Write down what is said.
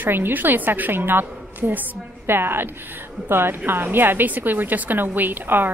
Train. Usually it's actually not this bad, but yeah, basically we're just gonna wait our